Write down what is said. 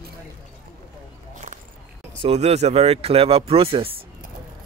So this is a very clever process.